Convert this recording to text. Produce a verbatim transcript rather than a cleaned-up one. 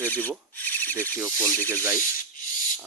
দিব, দেখি ও কোন দিকে যাই।